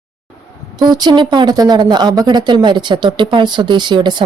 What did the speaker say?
പൂച്ചിന്നിപ്പാടത്ത് നടന്ന അപകടത്തിൽ മരിച്ച തൊട്ടിപ്പാൾ സ്വദേശിയുടെ